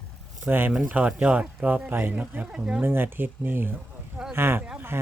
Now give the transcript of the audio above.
เพื่อให้มันถอดยอดต่อไปเนาะครับผม 1 อาทิตย์นี่ ฮาก